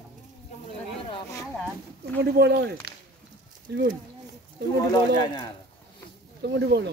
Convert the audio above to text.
Temu di bolo. Igun. Temu di bolo. Temu di bolo.